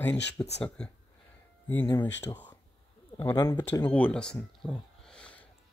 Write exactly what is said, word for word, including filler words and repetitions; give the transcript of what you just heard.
Eine Spitzhacke. Die nehme ich doch. Aber dann bitte in Ruhe lassen. So.